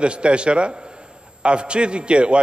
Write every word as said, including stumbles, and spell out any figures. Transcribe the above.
τέσσερα αυξήθηκε ο